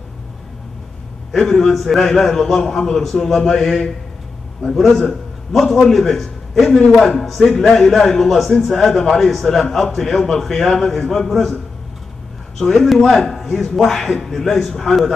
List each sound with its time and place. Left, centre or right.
1.3 s a man's voice: centre
5.5 s a man's voice: centre
12.5 s a man's voice: centre